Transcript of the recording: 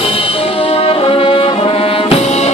(no speech)